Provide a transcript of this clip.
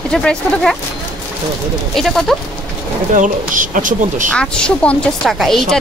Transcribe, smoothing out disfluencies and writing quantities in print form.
এটা প্রাইস কত ভাইয়া? এটা কত? এটা হলো 850। 850 টাকা। এইটা।